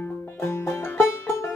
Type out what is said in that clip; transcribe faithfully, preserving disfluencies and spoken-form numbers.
(no speech)